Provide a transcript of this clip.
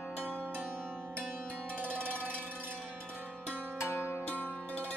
(no speech)